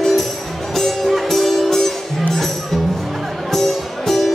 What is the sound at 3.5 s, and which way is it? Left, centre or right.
Music, centre.